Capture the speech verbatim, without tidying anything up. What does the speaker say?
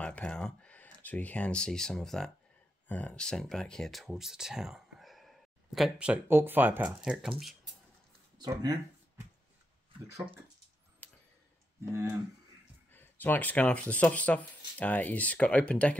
Firepower, so you can see some of that uh, sent back here towards the tower. Okay, so Orc firepower, here it comes. Starting here, the truck. Um, So Mike's going after the soft stuff. Uh, he's got open deck.